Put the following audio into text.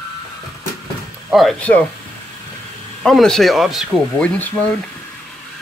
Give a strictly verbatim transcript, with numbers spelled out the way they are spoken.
All right, so I'm gonna say obstacle avoidance mode.